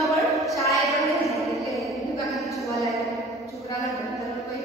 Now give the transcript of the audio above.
પણ શાળાએ પણ નહીં જાય. એટલે વિનુ કાકા તો જોવા લાગ્યા, છોકરાના ભણતરનો કંઈ.